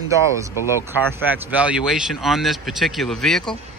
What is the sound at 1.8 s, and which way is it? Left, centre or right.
Speech, centre.